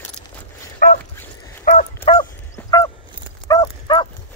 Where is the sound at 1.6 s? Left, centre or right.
Left.